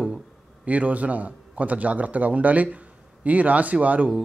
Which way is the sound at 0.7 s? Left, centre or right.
Right.